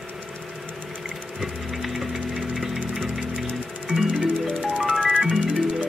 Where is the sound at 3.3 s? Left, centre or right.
Right.